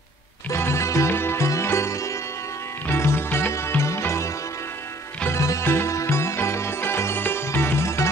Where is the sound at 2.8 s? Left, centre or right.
Left.